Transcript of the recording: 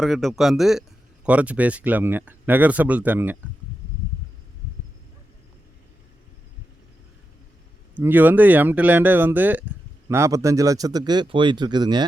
கிட்ட உட்காந்து குறைச்சி பேசிக்கலாமுங்க. நெகர்சபிள் தானுங்க. இங்கே வந்து எம்டி லேண்டே வந்து 45 லட்சத்துக்கு போயிட்டுருக்குதுங்க.